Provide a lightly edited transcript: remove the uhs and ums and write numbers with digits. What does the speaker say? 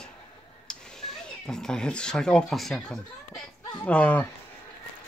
Da hätte es wahrscheinlich auch passieren können.